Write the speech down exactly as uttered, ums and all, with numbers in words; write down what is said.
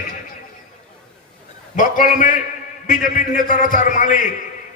বকলমে বিজেপির নেতারা তার মালিক।